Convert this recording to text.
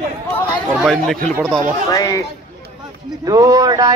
और भाई निखिल बड़दावा। भाई।